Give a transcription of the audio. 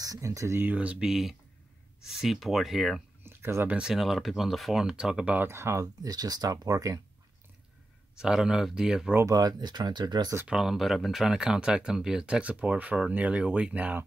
Into the USB-C port here, because I've been seeing a lot of people on the forum talk about how it's just stopped working. So I don't know if DFRobot is trying to address this problem, but I've been trying to contact them via tech support for nearly a week now.